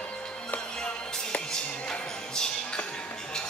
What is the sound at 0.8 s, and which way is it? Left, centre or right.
Music, centre.